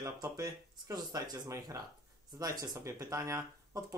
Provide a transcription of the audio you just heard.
Laptopy, skorzystajcie z moich rad. Zadajcie sobie pytania,